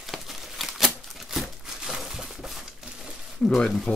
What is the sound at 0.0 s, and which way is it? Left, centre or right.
Crumpling, centre.